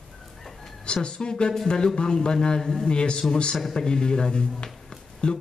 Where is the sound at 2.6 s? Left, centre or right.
Centre.